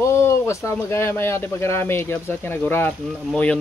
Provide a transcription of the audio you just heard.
Oh, kasta met gayam aya ti pagaramid, kakabsat, nga nagurat. Ammoyon.